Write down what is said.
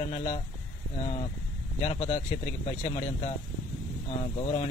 ಜಾನಪದ ಕ್ಷೇತ್ರಕ್ಕೆ ಪರಿಚಯ ಮಾಡಿದಂಥ ಗೌರವ.